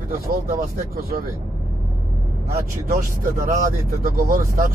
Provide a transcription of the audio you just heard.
Dozvoliti da vas neko zove. Znači, došli ste da radite, dogovorili ste, tako.